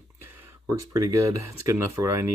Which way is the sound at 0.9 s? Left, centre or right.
Right.